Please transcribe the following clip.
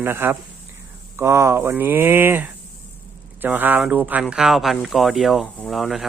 นะครับ ก็วันนี้ จะมาพามาดูพันธุ์ข้าวพันธุ์กอเดียวของเรานะครับ